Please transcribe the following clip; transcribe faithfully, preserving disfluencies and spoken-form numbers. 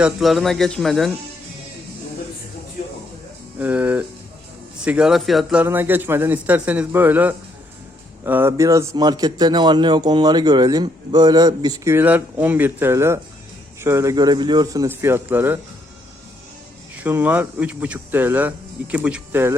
Fiyatlarına geçmeden Bunda bir sıkıntı yok ama. E, sigara fiyatlarına geçmeden isterseniz böyle e, biraz markette ne var ne yok onları görelim. Böyle bisküviler on bir T L. Şöyle görebiliyorsunuz fiyatları. Şunlar üç buçuk T L, iki buçuk T L.